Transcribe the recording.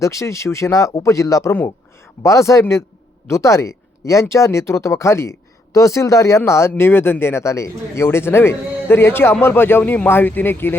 दक्षिण शिवसेना उपजिल्हा प्रमुख बाळासाहेब धुतारे यांच्या नेतृत्वाखाली तहसीलदार यांना निवेदन देण्यात आले. एवढेच नव्हे तर याची अंमलबजावणी महायुतीने केली.